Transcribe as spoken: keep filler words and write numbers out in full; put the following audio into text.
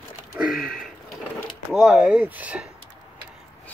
Lights.